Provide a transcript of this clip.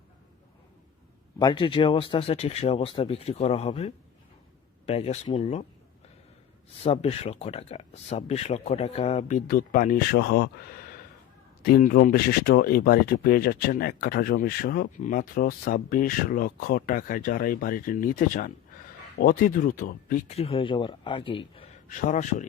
বাড়িটির যে অবস্থা আছে ঠিক সে অবস্থা বিক্রি করা হবে। প্যাকেজ মূল্য 26 লক্ষ টাকা। 26 লক্ষ টাকা বিদ্যুৎ, পানি সহ 3 রুম বিশিষ্ট এই বাড়িটি পেয়ে যাচ্ছেন 1 কাঠা জমি সহ মাত্র 26 লক্ষ টাকায়। যারা এই বাড়িটি নিতে চান অতি দ্রুত বিক্রি হয়ে যাওয়ার আগেই সরাসরি।